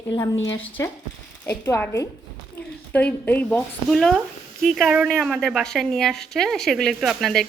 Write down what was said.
ইলহাম নিয়ে আসছে একটু আগেই। তো এই বক্সগুলো কি কারণে আমাদের বাসায় নিয়ে আসছে সেগুলো একটু আপনাদের।